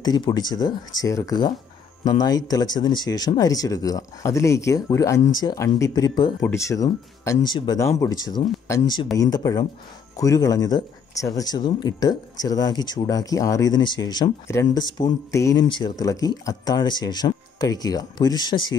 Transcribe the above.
ഇത്തിരി പൊടിച്ചത് ചേർക്കുക. നന്നായി തിളച്ചതിന് ശേഷം അരിച്ചെടുക്കുക. അതിലേക്ക് ഒരു 5 അണ്ടിപ്പരിപ്പ് പൊടിച്ചതും 5 ബദാം പൊടിച്ചതും 5 ഈന്തപ്പഴം കുരുകളഞ്ഞത് ചതച്ചതും ഇട്ട് ചെറുതാക്കി ചൂടാക്കി ആറിയതിന് ശേഷം 2 സ്പൂൺ തേനും ചേർത്തിളക്കി അത്താഴ ശേഷം കഴിക്കുക. പുരുഷ.